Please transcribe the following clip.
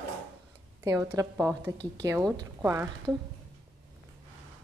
Tem outra porta aqui que é outro quarto.